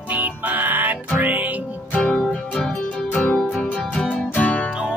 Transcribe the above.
Meet my prey.